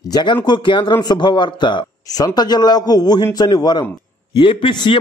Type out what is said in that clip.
జగన్కు కేంద్రం శుభవార్త, సొంత జిల్లాకు ఊహించని వరం. AP CM.